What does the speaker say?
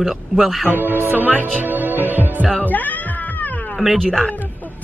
will help so much. So I'm gonna do that.